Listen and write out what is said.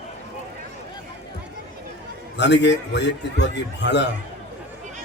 ನನಗೆ ವೈಯಕ್ತಿಕವಾಗಿ ಬಹಳ.